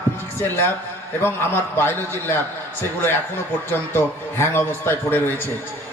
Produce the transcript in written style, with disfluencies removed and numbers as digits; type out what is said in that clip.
ফিজিক্সের ল্যাব এবং আমার বায়োলজির ল্যাব, সেগুলো এখনও পর্যন্ত হ্যাং অবস্থায় পড়ে রয়েছে।